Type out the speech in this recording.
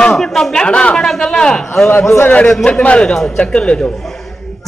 ನಾವು ಬ್ಲಾಕ್ ಮಾಡಕ್ಕಲ್ಲ. ಹೊಸ ಗಾಡಿ. ಚೆಕ್ ಮಾಡಿ, ಚೆಕ್ ಅಲ್ಲಿ.